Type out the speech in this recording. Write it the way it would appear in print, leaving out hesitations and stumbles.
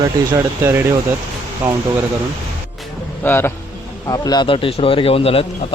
T shirt ते ready होत आहेत काउंट वगैरे करून. तर आपल्या आता टी शर्ट वगैरे घेऊन झालेत. आता.